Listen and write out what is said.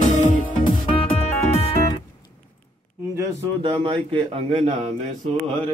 जसोदा माई के अंगना में सोहर।